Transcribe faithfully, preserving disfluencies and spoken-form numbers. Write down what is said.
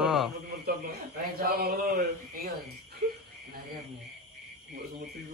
Iya. Nah, ya. Mbok.